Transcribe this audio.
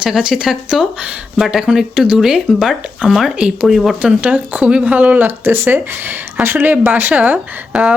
কাছাকাছি থাকতো, বাট এখন একটু দূরে। বাট আমার এই পরিবর্তনটা খুবই ভালো লাগতেছে। আসলে বাসা।